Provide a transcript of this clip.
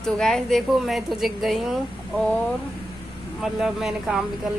तो गाइस देखो मैं तो जग गई हूँ और मतलब मैंने काम भी कर।